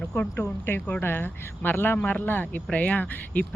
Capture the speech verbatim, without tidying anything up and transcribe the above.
అనుకుంటూ ఉంటే కూడా మరలా మరలా ఈ ప్రయా ఈ.